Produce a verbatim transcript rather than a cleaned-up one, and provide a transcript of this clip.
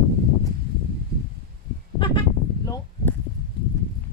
ลง